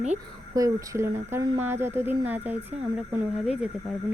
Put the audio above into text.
হয়ে উঠছিল না, কারণ মা যতদিন না চাইছে আমরা কোনোভাবেই যেতে পারবো না।